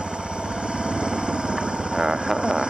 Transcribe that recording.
Aha.